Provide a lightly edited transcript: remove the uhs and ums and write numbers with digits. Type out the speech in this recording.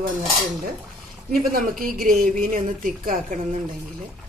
വന്നിട്ടുണ്ട്. ഇനിയിപ്പോൾ നമുക്ക് ഈ ഗ്രേവീനെ ഒന്ന് തിക്കാക്കണം എന്നുണ്ടെങ്കിൽ